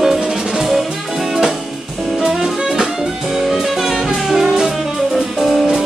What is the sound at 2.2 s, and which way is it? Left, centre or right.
Jazz, centre.